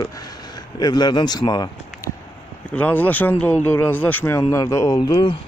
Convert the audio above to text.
evlərdən çıxmağa. Razılaşan da oldu, razılaşmayanlar da oldu.